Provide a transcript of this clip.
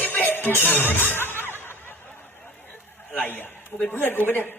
อะไรอ่ะ มึงเป็นเพื่อนกูปะเนี่ย